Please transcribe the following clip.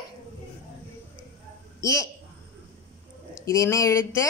ஏ. இது என்ன எழுத்து?